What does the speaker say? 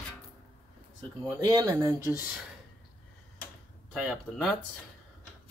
Second one in, and then just tie up the nuts.